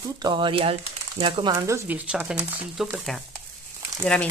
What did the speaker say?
Tutorial. Mi raccomando, sbirciate nel sito perché veramente.